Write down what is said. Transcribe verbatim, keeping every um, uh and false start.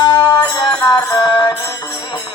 जनार्दनी.